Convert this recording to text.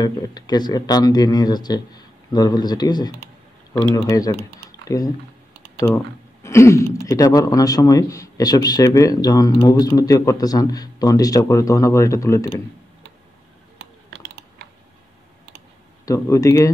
একটা কেস টান দিয়ে নিয়ে যাচ্ছে, ধরে ফেলতেছে, ঠিক আছে, হয়ে যাবে, ঠিক আছে। তো এটা আবার অনেক সময় এসব শেপে যখন মুভিজ মধ্যে করতে চান তখন ডিস্টার্ব করে, তখন আবার এটা তুলে দেবেন। তো ওইদিকে।